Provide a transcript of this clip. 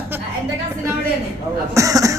എന്റെ കസിൻ അവിടെയാണ്. അപ്പൊ.